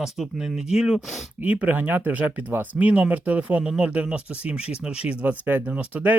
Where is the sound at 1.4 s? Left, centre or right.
Right.